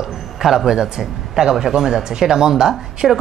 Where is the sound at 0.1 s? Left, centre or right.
Centre.